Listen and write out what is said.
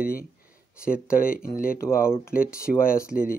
शेततळे इनलेट व आउटलेट शिवाय असलेली.